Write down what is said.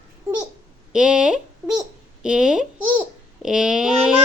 B. A. B. A. E. A.